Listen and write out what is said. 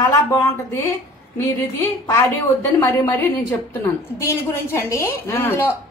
చాలా బాగుంటది. మీరు ఇది పాడే వద్దని మరీ మరీ నేను చెప్తున్నాను. దీని గురించి అండి ఇందులో.